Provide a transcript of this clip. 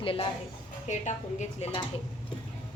आहे, हे टाकून घेतलेलं आहे.